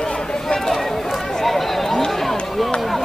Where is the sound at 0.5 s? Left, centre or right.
Centre.